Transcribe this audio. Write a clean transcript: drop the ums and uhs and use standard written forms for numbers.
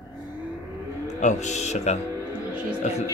Oh, sugar. She's